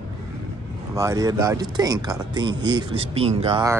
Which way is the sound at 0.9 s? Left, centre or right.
Centre.